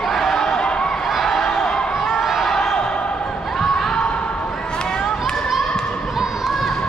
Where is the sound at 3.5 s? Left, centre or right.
Centre.